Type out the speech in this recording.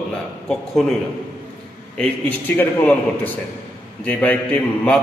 না, কখনোই না। এই স্টিকারে প্রমাণ করতেছে যে বাইকটি।